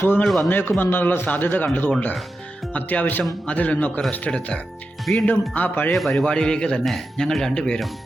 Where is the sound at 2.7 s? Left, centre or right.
Left; by 5.2 s centre.